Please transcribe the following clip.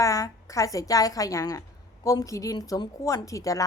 ค่าใช้จ่ายค่าหยังอะ กรมขี้ดินสมควรที่จะรับ